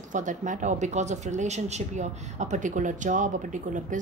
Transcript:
for that matter, or because of relationship, your a particular job, a particular business.